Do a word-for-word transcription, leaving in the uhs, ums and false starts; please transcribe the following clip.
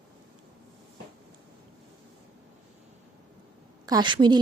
Kashmiri.